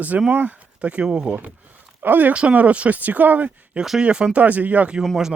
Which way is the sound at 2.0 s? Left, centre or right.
Right.